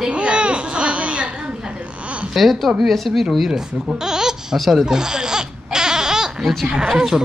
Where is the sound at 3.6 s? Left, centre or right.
Centre.